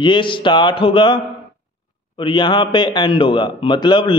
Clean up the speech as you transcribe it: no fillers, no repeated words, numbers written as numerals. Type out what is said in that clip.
ये स्टार्ट होगा और यहाँ पे एंड होगा, मतलब।